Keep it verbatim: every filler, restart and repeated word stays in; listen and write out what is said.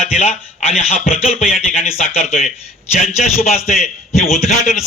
दिला आणि हा प्रकल्प या ठिकाणी साकारतोय. ज्यांच्या शुभ हस्ते हे उद्घाटन.